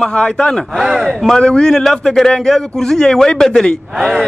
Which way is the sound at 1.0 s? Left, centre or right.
Centre.